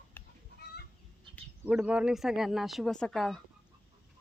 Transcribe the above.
Good morning सगळ्यांना, शुभ सकाळ.